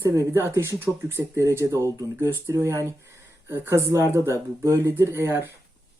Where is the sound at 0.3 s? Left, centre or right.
Right.